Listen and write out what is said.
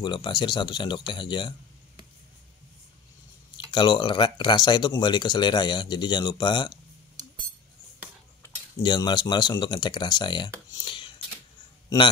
Gula pasir 1 sendok teh aja. Kalau rasa itu kembali ke selera ya, jadi jangan lupa, jangan malas-malas untuk ngecek rasa ya. Nah,